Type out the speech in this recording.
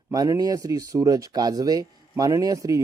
माननीय श्री सूरज काजवे, माननीय श्री.